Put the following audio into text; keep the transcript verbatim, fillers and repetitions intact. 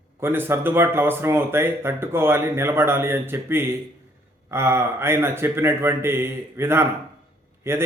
కొన్ని సర్దుబాట్లు అవసరం అవుతాయి, తట్టుకోవాలి, నిలబడాలి అని చెప్పి ఆయన చెప్పినటువంటి విధానం. ఏదైతే.